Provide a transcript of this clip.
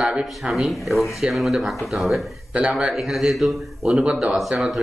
লাবিব, স্বামী এবং সিয়ামের মধ্যে ভাগ করতে হবে। তাহলে আমরা এখানে যেহেতু অনুপাত দেওয়া আছে, আমরা ধরে